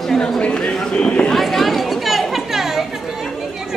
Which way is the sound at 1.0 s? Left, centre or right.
Centre.